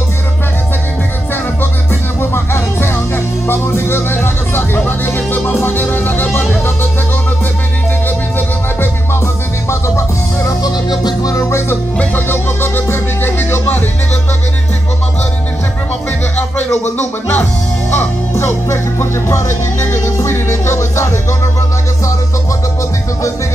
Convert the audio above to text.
Get a pack and take a nigga town and fuck this bitches with my out of town now. Bible nigga like Nagasaki, rocket into my pocket like a bucket. Drop the check on the bed, many niggas be looking like baby mamas in these Maserati. Better fuck up your face with a razor. Make sure your motherfucking family gave me your body. Nigga thuggin' this shit for my blood and this shit for my finger. Alfredo Illuminati. Joe Pesci pushing product, these niggas is sweeter than Joe Exotic. Gonna run like a solid, so fuck the police, a nigga.